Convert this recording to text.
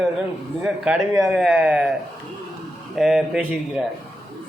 அவர்கள் மிக கடுமையாக பேசியிருக்கிறார்.